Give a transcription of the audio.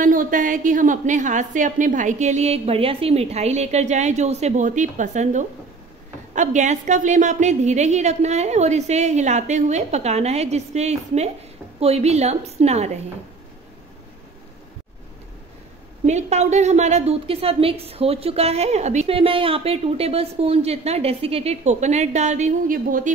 मन होता है कि हम अपने हाथ से अपने भाई के लिए एक बढ़िया सी मिठाई लेकर जाएं जो उसे बहुत ही पसंद हो। अब गैस का फ्लेम आपने धीरे ही रखना है और इसे हिलाते हुए पकाना है जिससे इसमें कोई भी लम्प्स ना रहे। मिल्क पाउडर हमारा दूध के साथ मिक्स हो चुका है। अभी फिर मैं यहाँ पे 2 टेबलस्पून जितना डेसिकेटेड कोकोनट डाल रही हूँ। ये बहुत ही